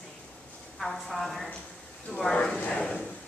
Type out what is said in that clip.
Our Father, who art in heaven,